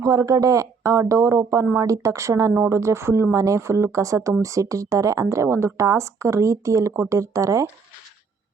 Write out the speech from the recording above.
ಹೊರಗಡೆ door open ಮಾಡಿದ ತಕ್ಷಣ ನೋಡಿದ್ರೆ ಫುಲ್ ಮನೆ ಫುಲ್ ಕಸ ತುಂಬಿಸಿಟ್ಟಿರ್ತಾರೆ. ಅಂದರೆ ಒಂದು ಟಾಸ್ಕ್ ರೀತಿಯಲ್ಲಿ ಕೊಟ್ಟಿರ್ತಾರೆ.